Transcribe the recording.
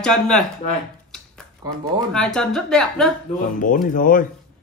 Chân này. Đây. Còn 4. Hai chân rất đẹp nhá. Còn 4 thì thôi.